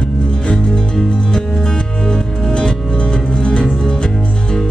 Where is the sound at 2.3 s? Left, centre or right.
Left.